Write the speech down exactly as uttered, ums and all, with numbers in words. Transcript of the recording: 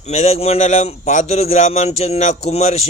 మెదక్ మండలం పాతూరు గ్రామానికి చెందిన కుమ్మరి.